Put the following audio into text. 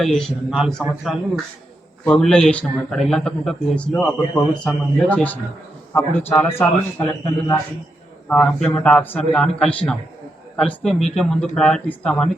చేసినాం. 4 సంవత్సరాలు కోవిడ్లో చేసినాం. ఇక్కడ ఇల్లంతకుంట పిఎస్లో అప్పుడు కోవిడ్ సమయంలో చేసినాం. అప్పుడు చాలాసార్లు కలెక్టర్ని కానీ ఎంప్లాయ్మెంట్ ఆఫీసర్ని కానీ కలిసినాం. కలిస్తే మీకే ముందు ప్రయారిటీ ఇస్తామని.